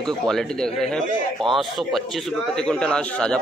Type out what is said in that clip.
की क्वालिटी देख रहे हैं, 525 रुपये प्रति क्विंटल आज।